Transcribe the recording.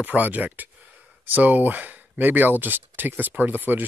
Project. So maybe I'll just take this part of the footage.